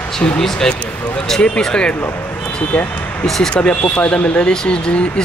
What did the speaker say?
6 piece का एक catalogue है, ज़्यादा बड़ा 6 पीस का कैटलॉग, नहीं बना हुआ है। ठीक है। इस चीज़ का भी आपको फ़ायदा मिल रहा है। इस